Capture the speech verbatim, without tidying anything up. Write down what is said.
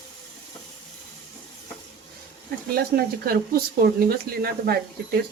लसणाची खरपूस फोडणी बसली ना तर भाजीची टेस्ट.